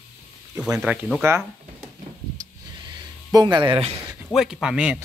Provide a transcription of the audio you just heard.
Eu vou entrar aqui no carro. Bom, galera, o equipamento.